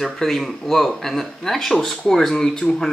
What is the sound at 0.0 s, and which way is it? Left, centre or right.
Speech, centre.